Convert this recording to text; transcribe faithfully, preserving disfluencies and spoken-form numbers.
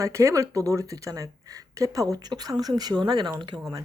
갭을 또 노릴 수 있잖아요. 갭하고 쭉 상승 시원하게 나오는 경우가 많죠.